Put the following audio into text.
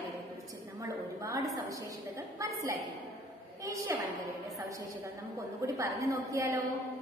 കുറിച്ച് നമ്മൾ ഒരുപാട് സവിശേഷതകൾ മനസ്സിലാക്കി. ഏഷ്യ വൻകരയുടെ സവിശേഷതകൾ നമുക്ക് ഒന്നുകൂടി പറഞ്ഞു നോക്കിയാലോ?